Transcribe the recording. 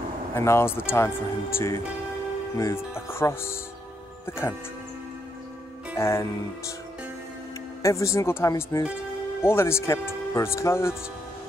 And now is the time for him to move across the country. And every single time he's moved, all that he's kept were his clothes.